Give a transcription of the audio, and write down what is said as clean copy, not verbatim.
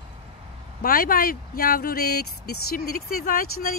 Bay bay yavru Rex. Biz şimdilik Sezai Çınar'ın